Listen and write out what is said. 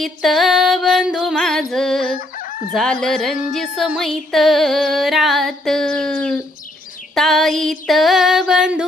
बंधू माझ झालं रंजिस मैत रात. ताईत बंधू.